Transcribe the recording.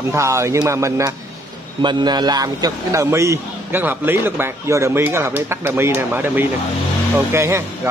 Thời nhưng mà mình làm cho cái đờ mi rất là hợp lý luôn các bạn. Vô đờ mi rất là hợp lý, tắt đờ mi nè, mở đờ mi nè, ok ha.